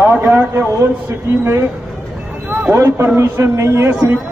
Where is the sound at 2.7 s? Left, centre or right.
Right.